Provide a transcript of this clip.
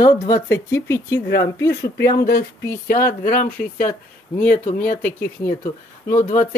До 25 грамм. Пишут прям до 50 грамм, 60. Нет, у меня таких нету. Но 20.